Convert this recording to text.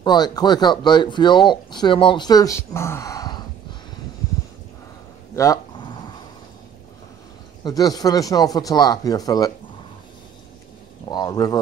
Right, quick update for you all. See you monsters. Yeah. They're just finishing off a tilapia fillet. Wow, river.